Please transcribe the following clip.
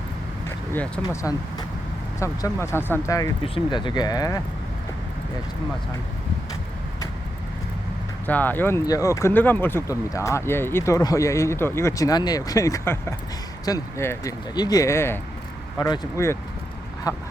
예, 천마산 산자락이 있습니다. 저게. 예, 천마산. 자, 이건 이제 건너가면 을숙도입니다. 예, 이 도로, 예, 이거 지났네요. 그러니까, 저는, 예, 이게 바로 지금 우리